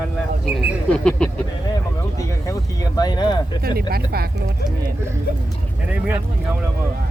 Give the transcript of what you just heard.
นั่นแหละ แม่บอกเขาตีกันแค่เขาตีกันไปนะ ตัวนี้บัตรฝากรถ ไม่ได้เพื่อนเขาแล้วบ่